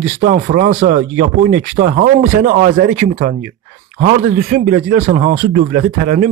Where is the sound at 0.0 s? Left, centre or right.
Right.